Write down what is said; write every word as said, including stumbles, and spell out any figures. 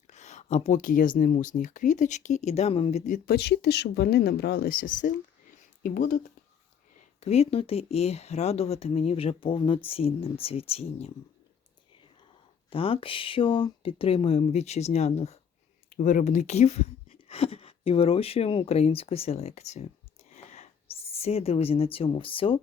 А поки я зниму з них квіточки і дам їм відпочити, щоб вони набралися сил і будуть квітнути і радувати мені вже повноцінним цвітінням. Так що підтримуємо вітчизняних виробників і вирощуємо українську селекцію. Все, друзі, на цьому все.